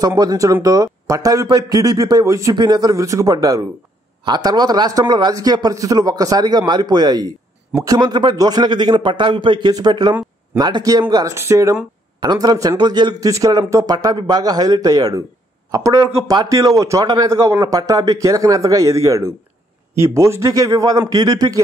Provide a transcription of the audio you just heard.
సంబోధించడంతో పట్టాభిపై టీడీపీపై YCP నేతలు విరుచుకుపడ్డారు. ఆ తర్వాత రాష్ట్రంలో రాజకీయ పరిస్థితులు ఒక్కసారిగా మారిపోయాయి. ముఖ్యమంత్రిపై దూషణకు దిగిన పట్టాభిపై కేసు పెట్టడం, నాటకీయంగా అరెస్టు చేయడం, అనంతరం సెంట్రల్ జైలుకు తీసుకెళ్లడంతో పట్టాభి బాగా హైలైట్ అయ్యాడు. అప్పటి వరకు పార్టీలో ఓ చోట నేతగా ఉన్న పట్టాభి కీలక నేతగా ఎదిగాడు. ఈ బోస్డీకే వివాదం టీడీపీకి